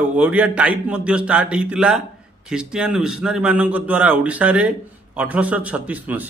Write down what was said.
Odia type ମଧ୍ୟ start ହେଇଥିଲା Christian ମିଶନାରୀମାନଙ୍କ ଦ୍ୱାରା ଓଡ଼ିଶାରେ 1836 ମସିହା।